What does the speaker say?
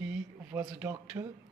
He was a doctor.